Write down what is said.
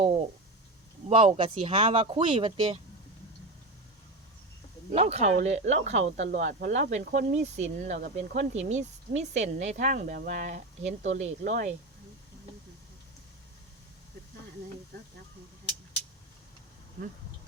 เว้าก็สิหาว่าคุยว่าติ เลาเข้าเลย เลาเข้าตลอด เพราะเลาเป็นคนมีศีล แล้วก็เป็นคนที่มีเซนส์ในทางแบบว่าเห็นตัวเลขลอย ค่าอะไรก็จับให้ก็ได้